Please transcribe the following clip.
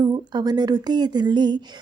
ಅವನ ಹೃದಯದಲ್ಲಿ.